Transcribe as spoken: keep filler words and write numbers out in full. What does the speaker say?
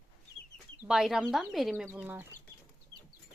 Bayramdan beri mi bunlar?